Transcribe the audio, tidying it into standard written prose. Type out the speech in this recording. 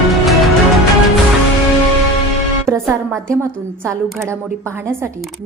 प्रसार माध्यमातून चालू घडामोडी पाहण्यासाठी.